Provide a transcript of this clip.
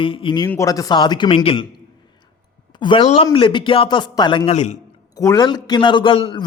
ഇനിയും കുറച്ച് സാധിക്കുമെങ്കിൽ വെള്ളം ലഭിക്കാത്ത സ്ഥലങ്ങളിൽ കുഴൽ കിണറുകൾ.